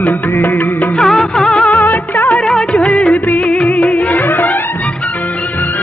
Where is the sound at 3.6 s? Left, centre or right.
Left.